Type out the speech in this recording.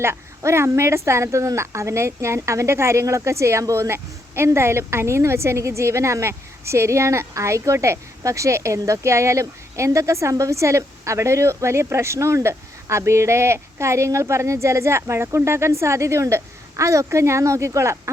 ഒരമ്മയുടെ സ്ഥാനത്ത് നിന്ന് അവനെ ഞാൻ അവന്റെ കാര്യങ്ങളൊക്കെ ചെയ്യാൻ പോകുന്നത്. എന്തായാലും അനിയെന്ന് വെച്ചാൽ എനിക്ക് ജീവനമ്മേ. ശരിയാണ്, ആയിക്കോട്ടെ. പക്ഷേ എന്തൊക്കെയായാലും എന്തൊക്കെ സംഭവിച്ചാലും അവിടെ ഒരു വലിയ പ്രശ്നമുണ്ട്. അബിയുടെ കാര്യങ്ങൾ പറഞ്ഞ് ജലജ വഴക്കുണ്ടാക്കാൻ സാധ്യതയുണ്ട്. അതൊക്കെ ഞാൻ നോക്കിക്കോളാം.